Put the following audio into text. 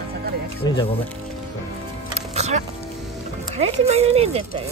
お兄ちゃんごめん。辛しマヨネーズやったよ。